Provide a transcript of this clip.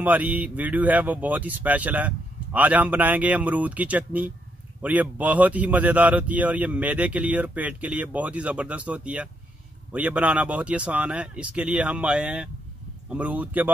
हमारी वीडियो है वो बहुत ही स्पेशल है। आज हम बनाएंगे अमरूद की चटनी और ये बहुत ही मज़ेदार होती है और ये मैदे के लिए और पेट के लिए बहुत ही ज़बरदस्त होती है और ये बनाना बहुत ही आसान है। इसके लिए हम आए हैं अमरूद के।